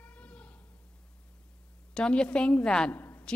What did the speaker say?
Don't you think that